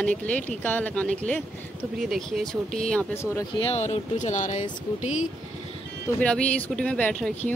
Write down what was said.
के लिए, टीका लगाने के लिए। तो फिर ये देखिए छोटी यहाँ पे सो रखी है और ऑटो चला रहा है स्कूटी। तो फिर अभी स्कूटी में बैठ रखी हूँ।